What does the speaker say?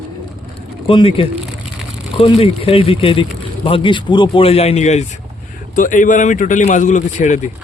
কোন দিকে, কোন দিক? এই দিকে, এই দিক। ভাগ্যিস পুরো পড়ে যায়নি গাইজ। তো এইবার আমি টোটালি মাছগুলোকে ছেড়ে দিই।